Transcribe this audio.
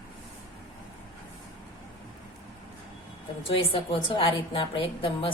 તમે જોઈ શકો છો, આ રીતના આપણે એકદમ મસ્ત.